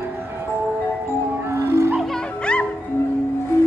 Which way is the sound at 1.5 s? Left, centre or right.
Right.